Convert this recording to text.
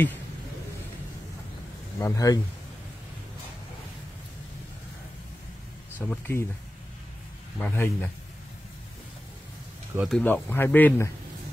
Màn hình Smart key này, màn hình này, cửa tự động hai bên này.